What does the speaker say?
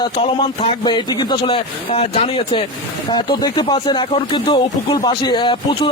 চলমান থাকবে, এটি কিন্তু আসলে জানিয়েছে। তো দেখতে পাচ্ছেন এখন কিন্তু উপকূলবাসী প্রচুর।